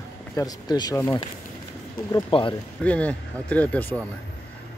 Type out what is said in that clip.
Care se petrece la noi. O grupare. Vine a treia persoană.